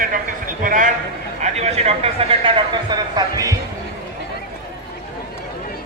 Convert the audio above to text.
Doctor Sunil Parad, आदिवासी doctor संघटना doctor Sharad सातवी.